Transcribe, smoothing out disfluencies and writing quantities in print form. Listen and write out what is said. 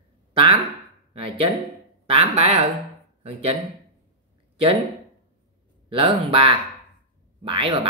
8 là 9, 8 bé hơn 9, 9 lớn hơn 3, 7 và.